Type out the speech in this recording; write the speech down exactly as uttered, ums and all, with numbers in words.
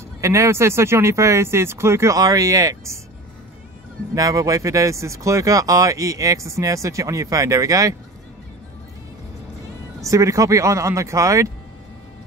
And now it says search on your phone, it says Cloaker R E X. Now we'll wait for this. It says Cloaker R E X is now searching on your phone. There we go. So we copy on, on the code.